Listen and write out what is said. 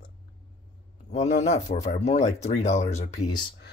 Well, no, not 4 or 5, more like $3 a piece.